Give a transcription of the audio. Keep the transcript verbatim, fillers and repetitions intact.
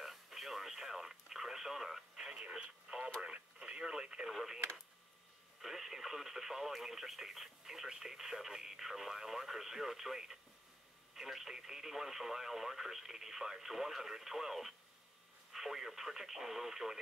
Jonestown, Cressona, Higgins, Auburn, Deer Lake, and Ravine. This includes the following interstates: Interstate seventy-eight from mile marker zero to eight. Interstate eighty-one from mile markers eighty-five to one hundred twelve. For your protection, move to an